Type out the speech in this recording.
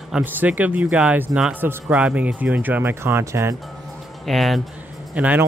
I'm sick of you guys not subscribing if you enjoy my content, and I don't